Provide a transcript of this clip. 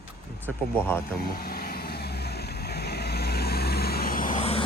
Це по-багатому.